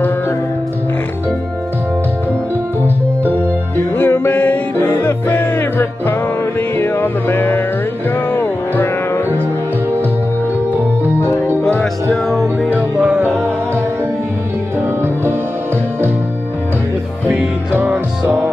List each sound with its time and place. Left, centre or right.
3.9 s music: left
11.1 s music: left
11.8 s music: centre
17.7 s music: right